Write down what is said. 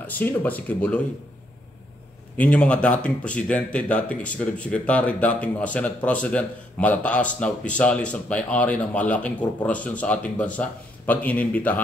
Sino ba si Quiboloy? Yun yung mga dating presidente, dating executive secretary, dating mga Senate President, matataas na opisyales at may-ari ng malaking korporasyon sa ating bansa. Pag inimbitahan.